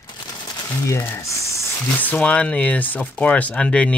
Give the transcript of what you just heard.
Yes, this one is of course underneath.